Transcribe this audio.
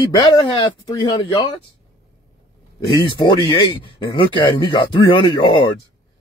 He better have 300 yards. He's 48, and look at him, he got 300 yards.